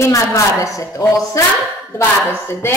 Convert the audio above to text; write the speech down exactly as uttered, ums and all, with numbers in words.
Ima dvadeset osam, dvadeset devet.